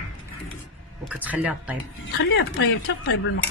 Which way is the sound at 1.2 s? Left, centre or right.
Centre.